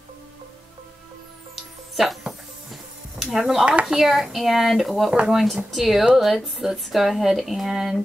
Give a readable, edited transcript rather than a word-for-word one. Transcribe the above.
So I have them all here, and what we're going to do, let's go ahead and